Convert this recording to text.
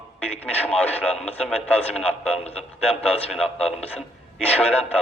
Birikmiş maaşlarımızın ve tazminatlarımızın, kıdem tazminatlarımızın işveren